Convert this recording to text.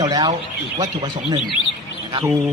ยวแล้วอีกวัตถุประสงค์หนึ่งนะครับครู